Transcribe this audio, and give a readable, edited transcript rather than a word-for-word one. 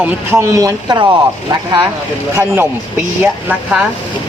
มทองม้วนกรอบนะคะ ขนมเปี๊ยะนะคะ